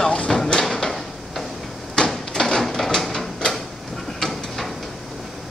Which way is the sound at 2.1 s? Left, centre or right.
Centre.